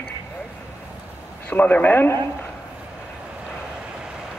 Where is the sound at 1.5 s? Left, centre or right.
Left.